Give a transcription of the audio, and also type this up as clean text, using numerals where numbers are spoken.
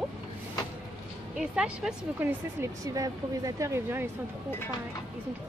Et ça, je sais pas si vous connaissez, c'est les petits vaporisateurs Evian, ils sont trop, enfin, ils sont trop.